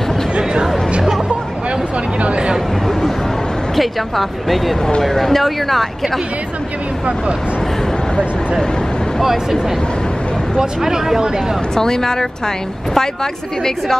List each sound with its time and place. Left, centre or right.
3.7 s a woman's voice: centre
9.2 s speech: centre
10.8 s speech: centre
11.7 s a woman's voice: centre